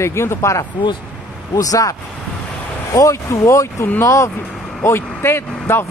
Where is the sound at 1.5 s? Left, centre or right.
Left.